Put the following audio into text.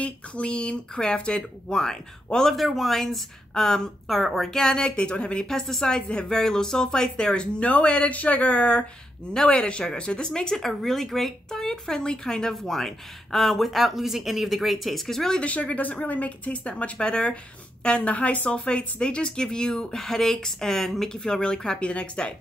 Clean crafted wine. All of their wines are organic. They don't have any pesticides. They have very low sulfites. There is no added sugar, no added sugar. So this makes it a really great diet-friendly kind of wine without losing any of the great taste. Because really the sugar doesn't really make it taste that much better. And the high sulfates, they just give you headaches and make you feel really crappy the next day.